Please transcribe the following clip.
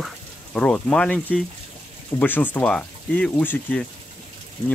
Рот маленький у большинства и усики.